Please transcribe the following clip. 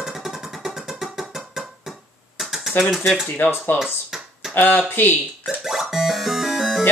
750, that was close. P.